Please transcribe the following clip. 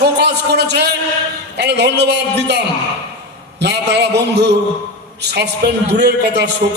Show cause করেছে, তাহলে ধন্যবাদ দিতাম। না, তারা বন্ধু সাসপেন্ড দূরের কথা,।